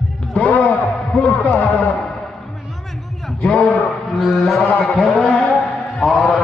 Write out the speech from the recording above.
दोनों पुरुष का जोर लगा के खेल रहे हैं और।